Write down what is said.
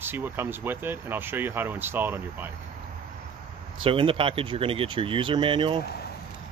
See what comes with it, and I'll show you how to install it on your bike. So in the package, you're going to get your user manual.